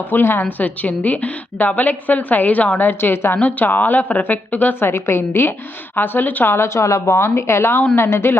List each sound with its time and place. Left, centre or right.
0.0 s a woman's voice: left